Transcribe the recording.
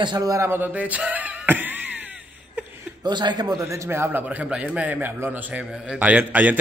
A saludar a Mototech. Luego sabes que Mototech me habla, por ejemplo, ayer me habló, no sé. Ayer te